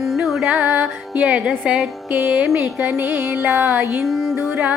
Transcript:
ఎగసక్కేమిక నేలా ఇందురా.